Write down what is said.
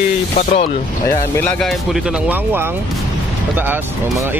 Patrol. Ayan, may lagayan po dito ng wangwang sa taas o mga.